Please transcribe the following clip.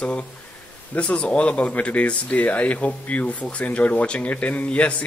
So this is all about my today's day. I hope you folks enjoyed watching it. And yes,